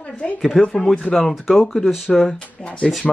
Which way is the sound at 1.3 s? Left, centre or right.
Centre.